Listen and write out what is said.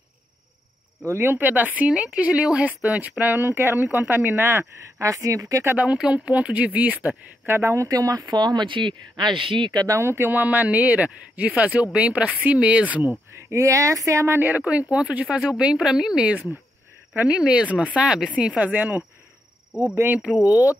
Eu li um pedacinho, nem quis ler o restante, para eu não quero me contaminar assim, porque cada um tem um ponto de vista, cada um tem uma forma de agir, cada um tem uma maneira de fazer o bem para si mesmo. E essa é a maneira que eu encontro de fazer o bem para mim mesmo, para mim mesma, sabe? Assim, fazendo o bem para o outro.